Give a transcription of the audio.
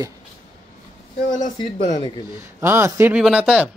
ये वाला सीट बनाने के लिए। हाँ, सीट भी बनाता है।